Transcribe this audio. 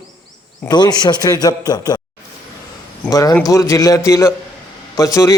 दोन शस्त्रे जप्त. बऱ्हाणपूर जिल्ह्यातील पचोरी.